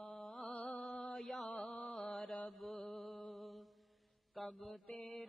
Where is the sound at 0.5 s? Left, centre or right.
Left.